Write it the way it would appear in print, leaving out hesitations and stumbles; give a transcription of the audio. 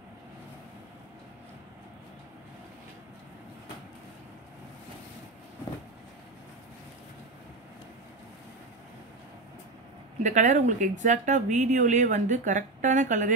இந்த கலர் உங்களுக்கு எக்ஸாக்டாக வீடியோலேயே வந்து கரெக்டான கலரே.